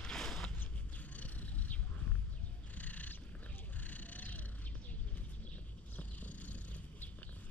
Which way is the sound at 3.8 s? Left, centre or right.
Left.